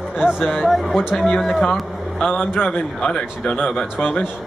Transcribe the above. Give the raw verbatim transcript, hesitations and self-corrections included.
Is, uh, what time are you in the car? Um, I'm driving, I actually don't know, about twelve-ish.